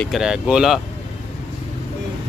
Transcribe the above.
बिक रहा है। गोला।